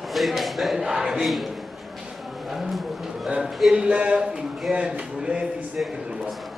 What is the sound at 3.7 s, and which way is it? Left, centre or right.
Speech, centre.